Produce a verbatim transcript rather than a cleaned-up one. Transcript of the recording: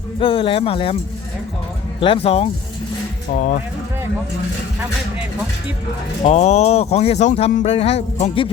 เออแหลมอ่ะแหลม แหลมสอง แหลมสอง อ๋อ แรกของทำให้แบรนด์ของกิฟ อ๋อ ของเฮียสงทำแบรนด์ให้ของกิฟ